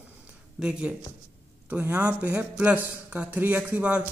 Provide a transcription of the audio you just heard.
देखिए तो यहाँ पे है प्लस का 3x की पावर।